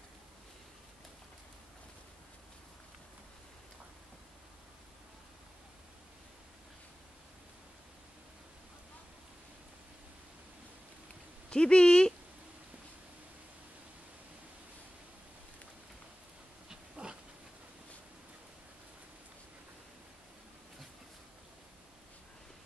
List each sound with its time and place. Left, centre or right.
11.5 s speech: left
16.6 s dog: centre